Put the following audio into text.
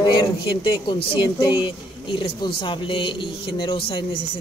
Ver gente consciente y responsable y generosa en ese sentido.